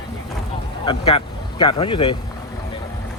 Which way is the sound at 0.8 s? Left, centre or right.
Centre.